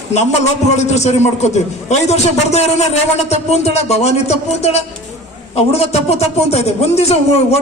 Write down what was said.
ನಮ್ಮ ಲೋಪಗಳಿದ್ರೆ ಸರಿ ಮಾಡ್ಕೋತೀವಿ. 5 ವರ್ಷ ಬರ್ದೇ ಇರೋಣ, ರೇವಣ್ಣ ತಪ್ಪು ಅಂತಾಳೆ, ಭವಾನಿ ತಪ್ಪು ಅಂತಾಳೆ, ಆ ಹುಡುಗ ತಪ್ಪು ತಪ್ಪು ಅಂತ ಇದೆ. ಒಂದ್ ದಿವಸ.